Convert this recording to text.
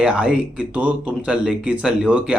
आई की तो तुमच्या लेकीचा लेओ की.